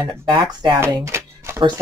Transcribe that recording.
backstabbing for